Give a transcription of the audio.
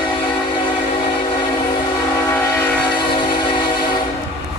(no speech)